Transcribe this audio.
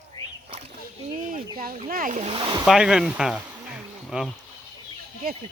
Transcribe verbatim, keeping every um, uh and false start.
পাইবেন না। ও। গেছি।